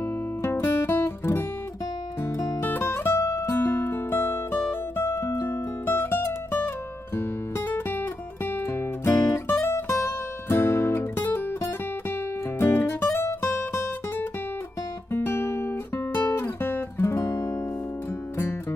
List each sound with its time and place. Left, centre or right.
0.4 s music: left
2.6 s music: left
12.6 s music: left
15.1 s guitar: left